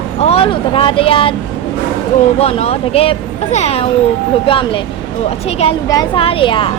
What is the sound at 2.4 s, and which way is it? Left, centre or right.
Speech, left.